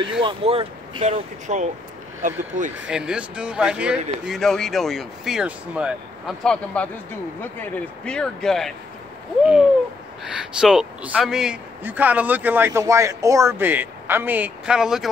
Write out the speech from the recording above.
You want more federal control of the police. And this dude right here, you know he don't even fear smut. I'm talking about this dude. Look at his beer gut. Woo! So, I mean, you kind of looking like the white Orbit. I mean, kind of looking